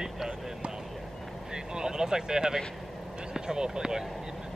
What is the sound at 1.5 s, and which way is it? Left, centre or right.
Speech, centre.